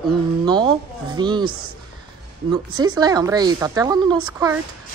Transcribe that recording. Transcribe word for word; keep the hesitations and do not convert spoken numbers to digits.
Um novinhos. No, vocês lembram aí? Tá até lá no nosso quarto.